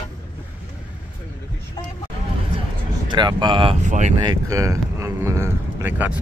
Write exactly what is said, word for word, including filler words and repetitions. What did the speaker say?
Treaba faină e că am plecat.